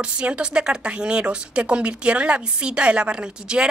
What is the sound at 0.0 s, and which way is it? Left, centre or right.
A woman's voice, right.